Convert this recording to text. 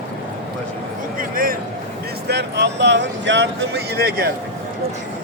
Bugüne bizler Allah'ın yardımı ile geldik.